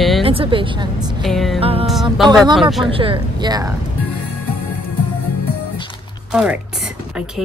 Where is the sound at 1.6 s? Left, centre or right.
Right.